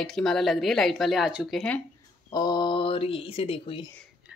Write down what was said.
Light की माला लग रही है, लाइट वाले आ चुके हैं। और ये इसे देखो, ये।